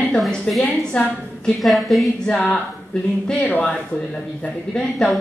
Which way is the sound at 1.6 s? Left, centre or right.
Centre.